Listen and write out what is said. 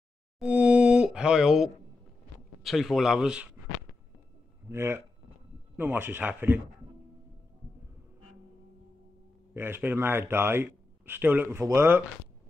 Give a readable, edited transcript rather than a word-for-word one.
Ooh, hi all. T4 lovers. Yeah, not much is happening. Yeah, it's been a mad day. Still looking for work.